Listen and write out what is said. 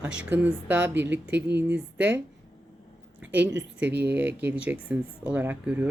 Aşkınızda, birlikteliğinizde en üst seviyeye geleceksiniz olarak görüyorum.